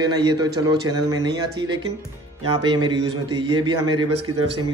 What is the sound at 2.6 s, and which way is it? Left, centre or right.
A man's voice, centre.